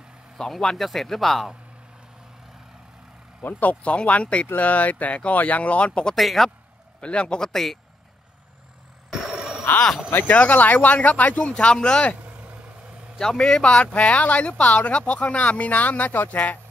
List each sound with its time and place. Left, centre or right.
0.4 s speech: centre
3.4 s speech: left
6.1 s speech: centre
7.0 s a man's voice: left
9.1 s a sound: centre
10.1 s speech: left
12.2 s vehicle: right
13.2 s speech: centre; by 16.5 s left